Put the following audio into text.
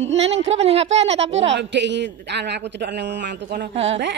Nang grup ning HP enek ta piro? Dek anu aku cethuk ning mantu kono. Mbak.